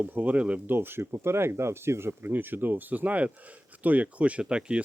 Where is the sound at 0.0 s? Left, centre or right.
Right.